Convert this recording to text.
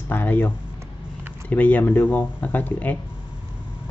Style đó vô. Thì bây giờ mình đưa vô nó có chữ S.